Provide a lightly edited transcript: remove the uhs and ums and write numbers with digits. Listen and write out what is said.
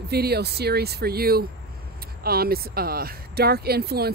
Video series for you. It's Dark Influence.